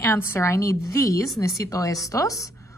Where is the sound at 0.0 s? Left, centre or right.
Centre.